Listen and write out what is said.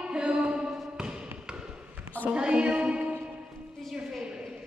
Who I'll tell you who's your favorite.